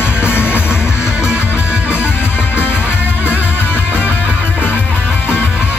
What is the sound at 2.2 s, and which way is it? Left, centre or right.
Music, left.